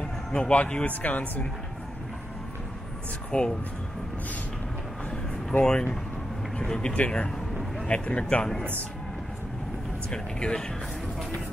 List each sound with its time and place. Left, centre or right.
0.3 s speech: left
3.3 s speech: centre
5.6 s speech: centre
10.1 s speech: centre